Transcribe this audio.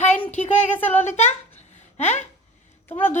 Fine ঠিক হয়ে গেছে ললিতা। হ্যাঁ, তোমরা।